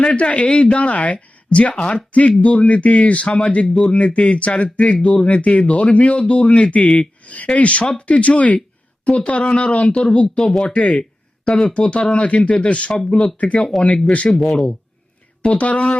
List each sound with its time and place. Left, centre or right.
0.0 s speech: left
10.3 s speech: centre
10.6 s speech: left